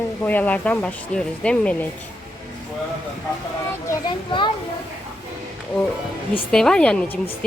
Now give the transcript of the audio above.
Boyalardan başlıyoruz değil mi Melek? Gerek var mı? O liste var ya anneciğim, liste.